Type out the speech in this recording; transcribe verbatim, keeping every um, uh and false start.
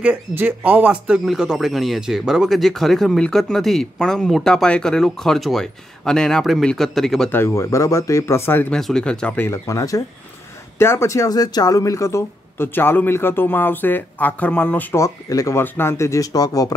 કે જે અવાસ્તવિક મિલકતો આપણે ગણીએ છીએ, બરાબર, કે જે ખરેખર મિલકત નથી પણ મોટા પાયે કરેલો ખર્ચ હોય અને એને આપણે મિલકત તરીકે બતાવ્યું હોય, બરાબર, તો એ પ્રસારિત મહેસૂલી ખર્ચ આપણે અહીં લખવાના છે. ત્યાર પછી આવશે ચાલુ મિલકતો. તો ચાલુ મિલકતોમાં આવશે આખર માલનો સ્ટોક, એટલે કે વર્ષના અંતે જે સ્ટોક વપરાય.